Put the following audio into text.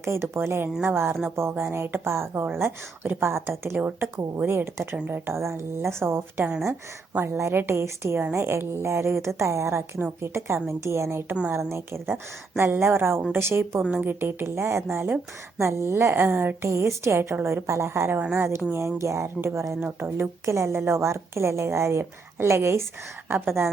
ഇതുപോലെ എണ്ണ വാർന്നു പോകാനായിട്ട് പാകമുള്ള ഒരു പാത്രത്തിലോട്ട് കോരി എടുത്തിട്ടുണ്ട് കേട്ടോ. അത് നല്ല സോഫ്റ്റാണ്, വളരെ ടേസ്റ്റിയാണ്. എല്ലാവരും ഇത് തയ്യാറാക്കി നോക്കിയിട്ട് കമൻറ്റ് ചെയ്യാനായിട്ട് മറന്നേക്കരുത്. നല്ല റൗണ്ട് ഷേപ്പ് ഒന്നും കിട്ടിയിട്ടില്ല, എന്നാലും നല്ല ടേസ്റ്റി ആയിട്ടുള്ളൊരു പലഹാരമാണ്. അതിന് ഞാൻ ഗ്യാരണ്ടി പറയുന്നു കേട്ടോ. ലുക്കിലല്ലല്ലോ വർക്കിലല്ലേ കാര്യം, അല്ലേ ഗൈസ്? അപ്പോൾ.